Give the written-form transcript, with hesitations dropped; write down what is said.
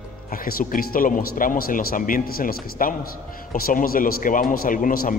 A Jesucristo lo mostramos en los ambientes en los que estamos, o somos de los que vamos a algunos ambientes.